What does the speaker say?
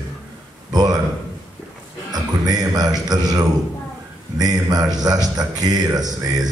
Bolan, ako nemaš državu, nemaš zašta kera svezati.